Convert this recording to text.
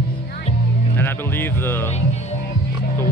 And I believe the